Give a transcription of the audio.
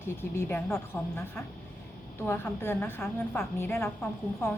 ttbbank.com นะคะ ตัวคำเตือนนะคะ เงินฝากนี้ได้รับความคุ้มครอง